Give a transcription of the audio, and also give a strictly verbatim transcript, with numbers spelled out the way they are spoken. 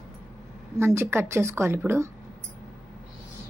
మంచిగా కట్ చేసుకోవాలి ఇప్పుడు.